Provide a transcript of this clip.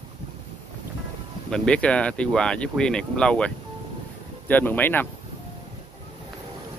Mình biết Tuy Hòa với Phú Yên này cũng lâu rồi, trên mười mấy năm.